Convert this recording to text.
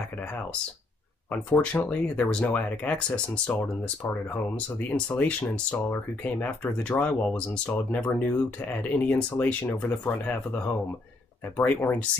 Of the house. Unfortunately, there was no attic access installed in this part of the home, so the insulation installer who came after the drywall was installed never knew to add any insulation over the front half of the home. That bright orange